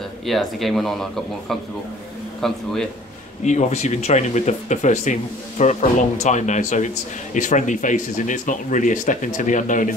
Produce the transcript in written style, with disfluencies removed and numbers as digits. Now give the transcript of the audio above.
Yeah, as the game went on, I got more comfortable, yeah. You've obviously been training with the first team for a long time now, so it's friendly faces and it's not really a step into the unknown.